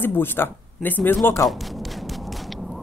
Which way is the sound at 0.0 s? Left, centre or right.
Left.